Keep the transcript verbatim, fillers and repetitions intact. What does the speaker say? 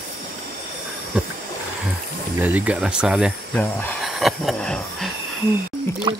Ada juga rasa dia. Ya.